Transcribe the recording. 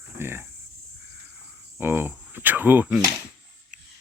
예. 좋은.